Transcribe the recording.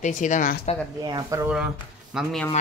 सीधा नाश्ता कर दिया यहाँ पर और मम्मी।